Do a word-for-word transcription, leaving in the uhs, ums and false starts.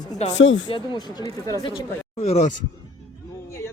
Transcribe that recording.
Да. Все. Я думаю, що поліція зараз Раз.